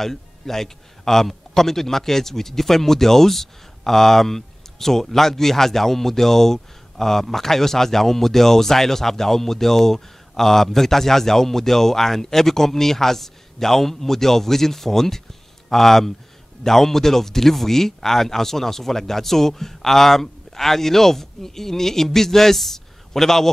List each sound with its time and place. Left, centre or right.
0.0 s a man's voice: centre